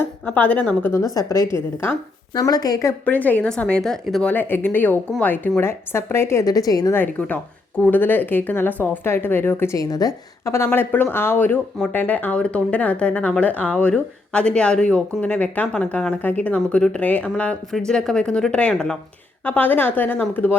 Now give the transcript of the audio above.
അപ്പോൾ അതിനെ നമുക്കിതൊന്ന് സെപ്പറേറ്റ് ചെയ്തെടുക്കാം. നമ്മൾ കേക്ക് എപ്പോഴും ചെയ്യുന്ന സമയത്ത് ഇതുപോലെ എഗ്ഗിന്റെ യോക്കും വൈറ്റും കൂടെ സെപ്പറേറ്റ് ചെയ്തിട്ട് ചെയ്യുന്നതായിരിക്കും കേട്ടോ കൂടുതൽ കേക്ക് നല്ല സോഫ്റ്റായിട്ട് വരികയൊക്കെ ചെയ്യുന്നത്. അപ്പോൾ നമ്മളെപ്പോഴും ആ ഒരു മുട്ടേന്റെ ആ ഒരു തൊണ്ടിനകത്ത് തന്നെ നമ്മൾ ആ ഒരു അതിന്റെ ആ ഒരു യോക്കും ഇങ്ങനെ വെക്കാൻ കണക്കാക്കിയിട്ട് നമുക്കൊരു ട്രേ, നമ്മൾ ആ ഫ്രിഡ്ജിലൊക്കെ വെക്കുന്നൊരു ട്രേ ഉണ്ടല്ലോ, അപ്പോൾ അതിനകത്ത് തന്നെ നമുക്കിതുപോലെ.